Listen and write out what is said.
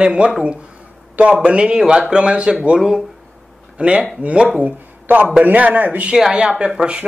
મોટું. તો આ બંનેની વાત કરવામાં આવી છે, ગોલું અને મોટું. તો આ બંનેના વિશે અહીંયા આપણે પ્રશ્ન.